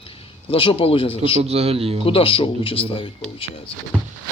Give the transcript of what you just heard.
Тогда что получается? Тут взагалі. Куда что лучше ставить получается?